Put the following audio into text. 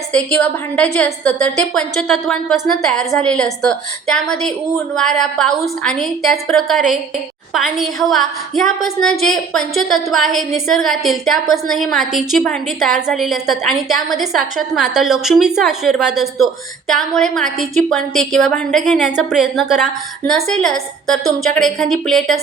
असते किंवा भांडं जे असतं तर ते पंचतत्वांपासून तयार झालेलं असतं. त्यामध्ये ऊन, वारा, पाऊस आणि त्याचप्रकारे पाणी, हवा ह्यापासनं जे पंचतत्व आहे निसर्गातील त्यापासनं हे मातीची भांडी तयार झालेली असतात आणि त्यामध्ये साक्षात माता लक्ष्मीचा आशीर्वाद असतो. त्यामुळे मातीची पणती किंवा भांडं घेण्याचा प्रयत्न करा. नसेलच तर तुमच्याकडे एखादी प्लेट.